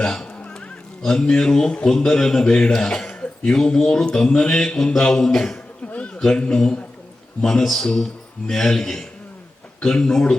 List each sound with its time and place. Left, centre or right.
0.0 s speech: centre
0.4 s music: left
1.0 s speech: centre
5.8 s a sound: left
6.1 s speech: centre
7.6 s speech: centre